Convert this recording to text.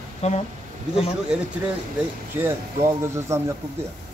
Tamam. Bir de şu elektriğe ve şeye doğalgaza zam yapıldı ya.